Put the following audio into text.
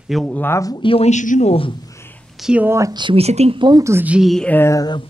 Eu lavo e eu encho de novo. Que ótimo! E você tem pontos de